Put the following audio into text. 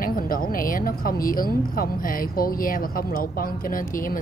Nắng hình đổ này nó không dị ứng, không hề khô da và không lộ vân, cho nên chị em mình.